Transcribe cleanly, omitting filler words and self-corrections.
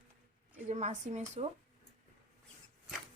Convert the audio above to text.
এই যে মাসি মেসো।